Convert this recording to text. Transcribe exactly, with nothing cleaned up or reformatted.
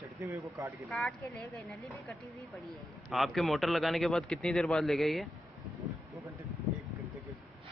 चढ़ते हुए को काट के काट के ले गए, नली भी कटी हुई पड़ी है। आपके मोटर लगाने के बाद कितनी देर बाद ले गए ये? दो घंटे, एक घंटे के।